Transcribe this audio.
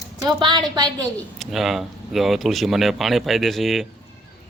જો પાણી પાઈ દેવી. હા, જો હવે તુલસી મને પાણી પાઈ દેશે.